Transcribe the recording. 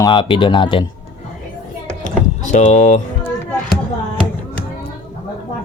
Apido natin. So,